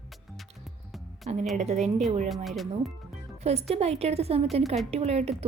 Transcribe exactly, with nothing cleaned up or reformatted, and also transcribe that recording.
അങ്ങനെ എടുത്തത് എന്റെ ഊഴമായിരുന്നു. ഫസ്റ്റ് ബൈറ്റ് എടുത്ത സമയത്ത് എനിക്ക് അടിപൊളിയായിട്ട്.